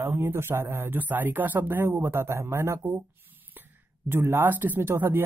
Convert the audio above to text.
हुई है, तो जो सारिका शब्द है वो बताता है मैना को। जो लास्ट इसमें चौथा दिया।